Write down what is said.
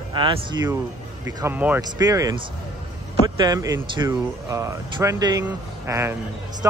As you become more experienced, put them into trending and stock.